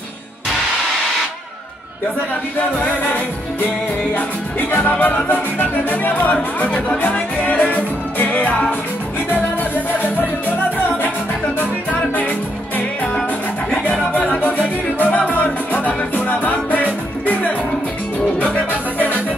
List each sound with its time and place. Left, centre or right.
4.1 s music: left
6.3 s speech: left
11.0 s music: left
14.4 s music: left